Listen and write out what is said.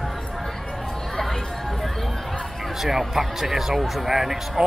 You can see how packed it is over there, and it's